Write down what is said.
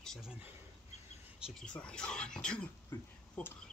7, 65. 1, 2, 3, 4.